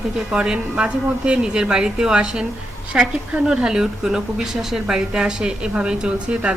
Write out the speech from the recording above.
থেকে করেন, মাঝে মধ্যে নিজের বাড়িতেও আসেন। শাকিব খানও ঢালিউড কুইন অপু বিশ্বাসের বাড়িতে আসে। এভাবেই চলছে তাদের।